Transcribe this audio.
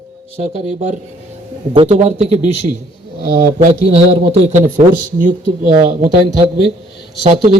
সরকার এবার গতবার থেকে বেশি প্রায় 3000 মতো এখানে ফোর্স নিযুক্ত মোতায়েন থাকবে। ছাত্রদের।